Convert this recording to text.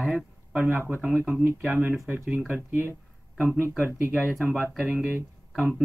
है। और मैं आपको बताऊंगा कंपनी क्या मैन्युफैक्चरिंग करती है, कंपनी करती क्या है। जैसे हम बात करेंगे कंपनी।